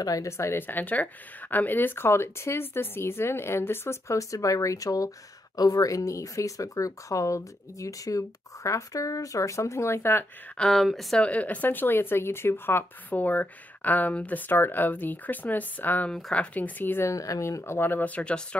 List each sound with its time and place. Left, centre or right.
0.0 s a woman's voice: left
10.6 s speech: centre
11.1 s speech: centre
16.1 s speech: centre
16.5 s speech: left
17.1 s speech: left; by 18.6 s centre